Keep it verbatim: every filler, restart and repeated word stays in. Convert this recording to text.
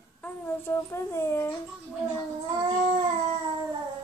Anna's over there.